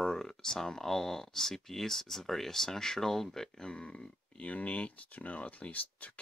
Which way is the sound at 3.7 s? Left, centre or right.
Left.